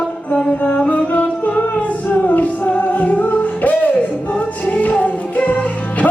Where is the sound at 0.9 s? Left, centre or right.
Left.